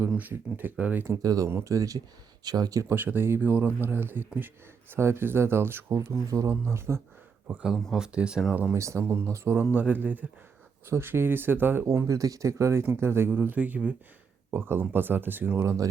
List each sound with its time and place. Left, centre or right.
0.2 s speech: right
1.2 s speech: right
1.5 s speech: right
2.4 s speech: right
2.9 s speech: right
6.2 s speech: right
7.4 s speech: centre
8.7 s speech: right
9.7 s speech: right
12.0 s speech: right; by 13.9 s centre
14.5 s speech: right
15.6 s speech: right